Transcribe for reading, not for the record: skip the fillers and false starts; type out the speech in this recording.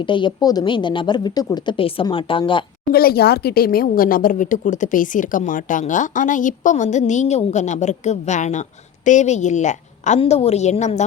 எப்போதுமே இந்த நபர் விட்டு கொடுத்து பேச மாட்டாங்க. உங்களை யார்கிட்டையுமே உங்கள் நபர் விட்டு கொடுத்து பேசியிருக்க மாட்டாங்க. ஆனால் இப்போ வந்து நீங்கள் உங்கள் நபருக்கு வேணாம், தேவையில்லை, அந்த ஒரு எண்ணம் தான்.